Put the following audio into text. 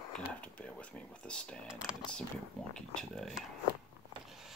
Gonna have to bear with me with the stand. It's a bit wonky today.